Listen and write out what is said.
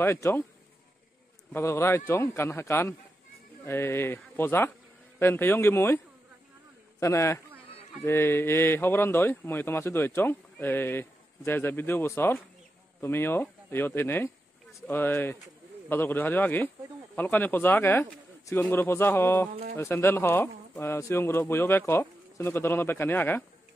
Ecchong, bazar gora ecchong, ekkan ekkan ei poja, ten peyongi mui. Sene je ei hoboran doi mui toma sidu ecchong, ei je je video bo sor, tumiyo iyot enei oi bazar guri paribagi. Balokkani poja age, sigon guro poja ho, sandal ho, sigon guro boyo bag ho, sedokke dhoronor bekkani age.